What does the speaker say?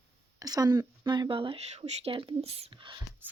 Efendim merhabalar, hoş geldiniz.